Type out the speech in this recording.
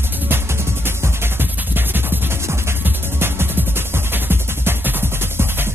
(no speech)